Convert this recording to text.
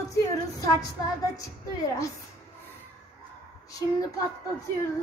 Patlatıyoruz. Saçlar da çıktı biraz. Şimdi patlatıyoruz.